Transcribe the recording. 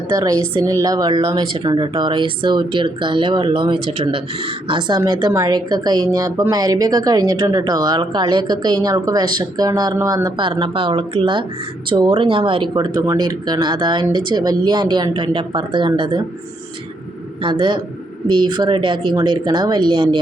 റൈസിനുള്ള വെള്ളം വെച്ചിട്ടുണ്ട് കേട്ടോ. റൈസ് ഊറ്റിയെടുക്കാനുള്ള വെള്ളവും വെച്ചിട്ടുണ്ട്. ആ സമയത്ത് മഴയൊക്കെ കഴിഞ്ഞപ്പോൾ മഗ്‌രിബൊക്കെ കഴിഞ്ഞിട്ടുണ്ട് കേട്ടോ. അവൾ കളിയൊക്കെ കഴിഞ്ഞ് അവൾക്ക് വിശക്കുകയാണ് പറഞ്ഞ് വന്ന് പറഞ്ഞപ്പോൾ അവൾക്കുള്ള ചോറ് ഞാൻ വാരി കൊടുത്തുകൊണ്ടിരിക്കുകയാണ്. അതാ എന്റെ വലിയ ആൻറ്റിയാണ് കേട്ടോ എന്റെ അപ്പുറത്ത് കണ്ടത്. അത് ബീഫ് റെഡിയാക്കിക്കൊണ്ടിരിക്കണത് വലിയ ആൻറ്റിയാണ്.